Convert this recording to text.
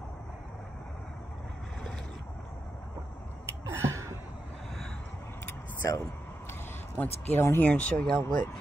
So, I want to get on here and show y'all what